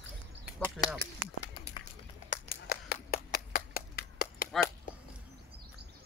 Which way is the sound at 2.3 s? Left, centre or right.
Left.